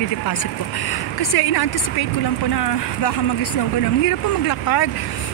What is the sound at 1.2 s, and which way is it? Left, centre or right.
Speech, left.